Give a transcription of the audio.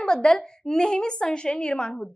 बद्दल नेहमीच संशय निर्माण होत.